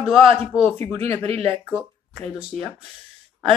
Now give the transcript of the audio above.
A tipo figurine per il lecco, credo sia.